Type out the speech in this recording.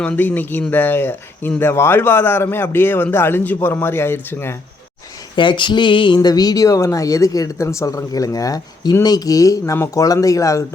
வந்து இன்றைக்கி இந்த இந்த வாழ்வாதாரமே அப்படியே வந்து அழிஞ்சு போகிற மாதிரி ஆயிடுச்சுங்க. ஆக்சுவலி இந்த வீடியோவை நான் எதுக்கு எடுத்தேன்னு சொல்கிறேன் கேளுங்க. இன்றைக்கி நம்ம குழந்தைகளாகட்டும்.